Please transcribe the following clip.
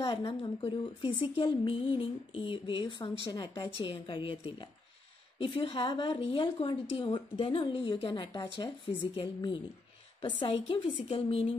കാരണം നമുക്കൊരു physical meaning ഈ wave function attach ചെയ്യാൻ കഴിയത്തില്ല. If you have a real quantity, then only you can attach a physical meaning. ഇപ്പോൾ സൈക്കും physical meaning.